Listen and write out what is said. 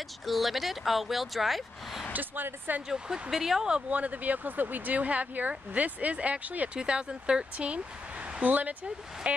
Limited all-wheel drive. Just wanted to send you a quick video of one of the vehicles that we do have here. This is actually a 2013 Limited.